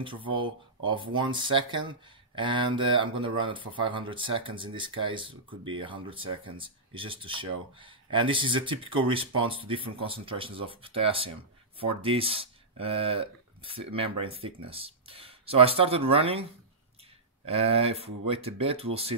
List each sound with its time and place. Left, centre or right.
0.0 s speech: centre
17.5 s speech: centre